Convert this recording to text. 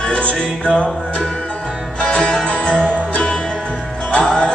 Fishing dollar. I